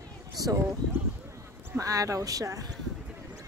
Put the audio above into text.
So, maaraw siya.